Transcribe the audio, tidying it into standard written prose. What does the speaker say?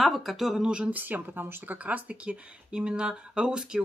Навык, который нужен всем, потому что как раз-таки именно русский.